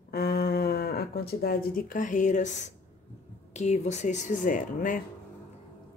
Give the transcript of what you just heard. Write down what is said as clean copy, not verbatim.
A quantidade de carreiras que vocês fizeram, né?